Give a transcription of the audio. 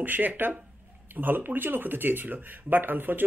সে একটা ভালো পরিচালক হতে চেয়েছিল, বাট আনফর্চুনেটলি।